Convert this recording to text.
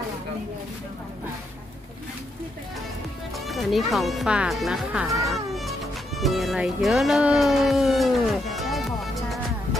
อันนี้ของฝากนะคะ มีอะไรเยอะเลย